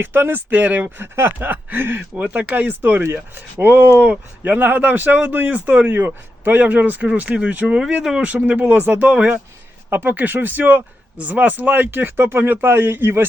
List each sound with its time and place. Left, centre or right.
0.0 s speech: right
7.8 s speech: centre
9.9 s speech: right